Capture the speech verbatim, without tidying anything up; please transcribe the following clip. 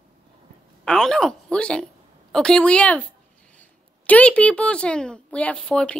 I don't know who's in. Okay, we have three peoples and we have four people.